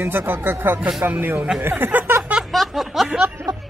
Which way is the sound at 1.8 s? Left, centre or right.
Right.